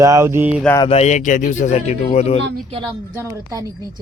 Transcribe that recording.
जाऊ दे दादा, एका दिवसासाठी तू वध. लांब इतक्या लांब जनावर ताणीत न्यायचे.